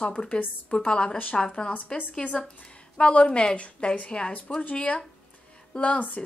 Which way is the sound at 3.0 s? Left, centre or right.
Left.